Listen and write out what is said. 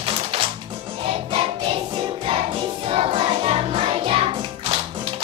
Эта песенка веселая моя.